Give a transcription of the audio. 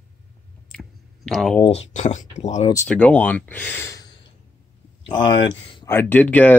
Not a whole lot else to go on. I did get